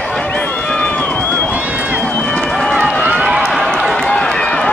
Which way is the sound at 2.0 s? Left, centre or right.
Left.